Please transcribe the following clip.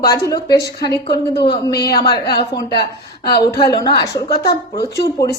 বাজলো বেশ খানিকক্ষণ, কিন্তু মেয়ে আমার ফোনটা উঠালো না। আসল কথা প্রচুর।